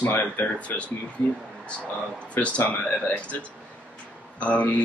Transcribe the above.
My very first movie and the first time I ever acted.